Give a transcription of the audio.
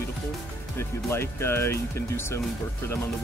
Beautiful. And if you'd like, you can do some work for them on the